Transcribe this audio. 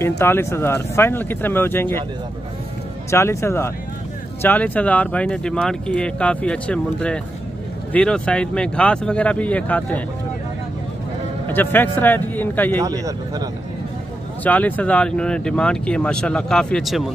45,000। Final कितने में हो जाएंगे? 40,000। 40,000 भाई ने डिमांड की है। काफ़ी अच्छे मुंदरे, जीरो साइज में, घास वगैरह भी ये खाते हैं। अच्छा, फिक्स रेट इनका यही है। 40,000 इन्होंने डिमांड की है। माशाल्लाह काफ़ी अच्छे मुंदरे।